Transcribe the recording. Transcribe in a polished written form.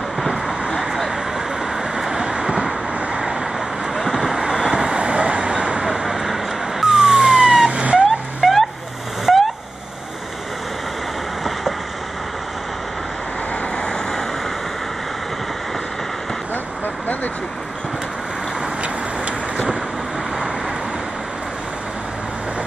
Bak ben de çekeyim.